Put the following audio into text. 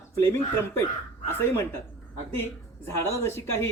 Fleming trumpet असंही म्हणतात. अगदी झाडाला जशी काही.